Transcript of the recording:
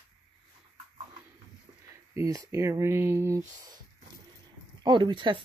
These earrings. Oh, did we test?